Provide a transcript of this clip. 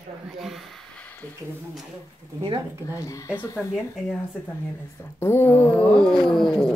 Es que eres muy malo. Te tenías Mira. que haber quedado allí. Eso también, ella hace también esto.